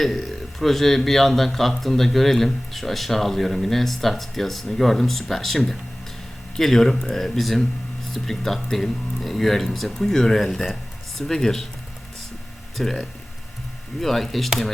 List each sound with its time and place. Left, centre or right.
0.0 s speech: centre
12.7 s speech: centre